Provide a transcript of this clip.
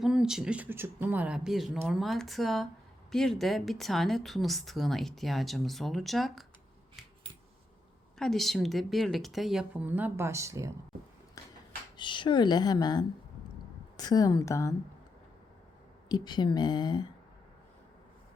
Bunun için 3,5 numara bir normal tığa, bir de bir tane tunus tığına ihtiyacımız olacak. Hadi şimdi birlikte yapımına başlayalım. Şöyle hemen tığımdan ipimi